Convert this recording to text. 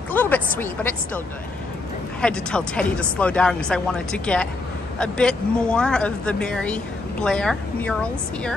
A little bit sweet, but it's still good. I had to tell Teddy to slow down because I wanted to get a bit more of the Mary Blair murals here.